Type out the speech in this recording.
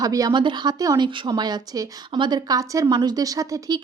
ভাবি আমাদের হাতে অনেক সময় আছে, আমাদের কাছের মানুষদের সাথে ঠিক।